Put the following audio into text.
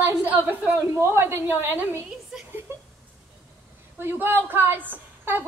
And overthrown more than your enemies. Will you go, cuz? Have